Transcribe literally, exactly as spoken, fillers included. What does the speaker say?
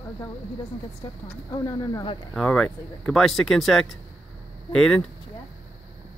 He doesn't get stepped on. Oh, no, no, no. Okay. All right. Goodbye, stick insect. Aiden? Yeah.